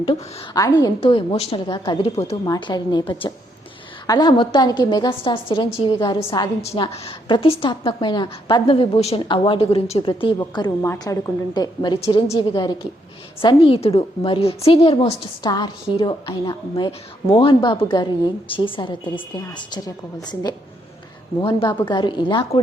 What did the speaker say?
అంటూ ఆయన ఎంతో ఎమోషనల్గా కదిలిపోతూ మాట్లాడిన నేపథ్యం. అలా మొత్తానికి మెగాస్టార్ చిరంజీవి గారు సాధించిన ప్రతిష్టాత్మకమైన పద్మవిభూషణ్ అవార్డు గురించి ప్రతి ఒక్కరూ మాట్లాడుకుంటుంటే, మరి చిరంజీవి గారికి సన్నిహితుడు మరియు senior most star hero అయిన మోహన్ బాబు గారు ఏం చేశారో తెలిస్తే ఆశ్చర్యపోవాల్సిందే. మోహన్ బాబు గారు ఇలా కూడా.